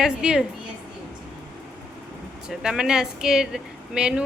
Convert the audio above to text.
পেঁয়াজ দিয়ে? পেঁয়াজ দিয়ে হচ্ছে। আচ্ছা, তার মানে আজকের মেনু।